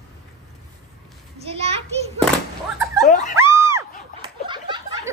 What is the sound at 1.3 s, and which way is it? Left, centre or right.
Children playing, centre.